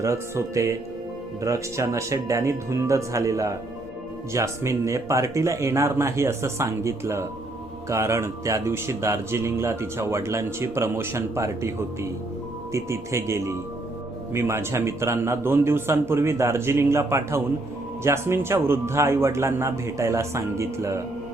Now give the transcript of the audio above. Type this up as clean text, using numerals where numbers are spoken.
Drugs होते. ड्रग्सच्या नशेत डॅनी धुंद झालेला. जास्मिनने पार्टीला येणार नाही असं सांगितलं, कारण त्या दिवशी दार्जिलिंगला तिच्या वडिलांची प्रमोशन पार्टी होती. ती तिथे गेली. मी माझ्या मित्रांना 2 दिवसांपूर्वी दार्जिलिंगला पाठवून जास्मिनच्या वृद्ध आईवडिलांना भेटायला सांगितलं.